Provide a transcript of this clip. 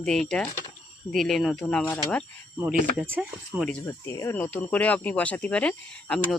এইটা দিলে নতুন আমার আবার মরিচ গাছে মরিচ ভর্তি। এবার নতুন করে আপনি বসাতে পারেন। আমি।